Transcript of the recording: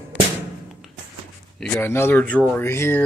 You got another drawer here.